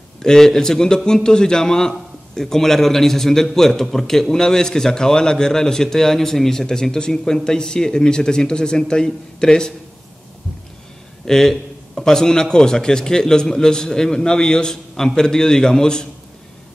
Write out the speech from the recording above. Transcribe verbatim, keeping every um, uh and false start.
Eh, el segundo punto se llama eh, como la reorganización del puerto, porque una vez que se acaba la guerra de los siete años en mil setecientos cincuenta y siete, en mil setecientos sesenta y tres, eh, pasó una cosa, que es que los, los eh, navíos han perdido, digamos,